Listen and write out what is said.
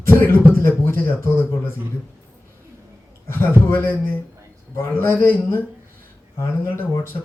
ഇത്ര എളുപ്പത്തിലെ പൂച്ച ചത്തോന്നൊക്കെ ഉള്ള സീനും. അതുപോലെ തന്നെ വളരെ ഇന്ന് ആണുങ്ങളുടെ വാട്സപ്പ്.